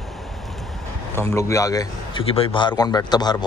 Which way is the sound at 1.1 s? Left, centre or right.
Centre.